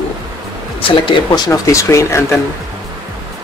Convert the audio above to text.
Select a portion of the screen and then